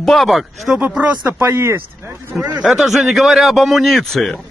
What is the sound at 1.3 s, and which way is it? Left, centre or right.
Speech, right.